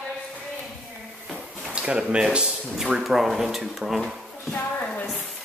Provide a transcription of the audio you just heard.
It's kind of mixed, three-prong and two-prong. The shower was.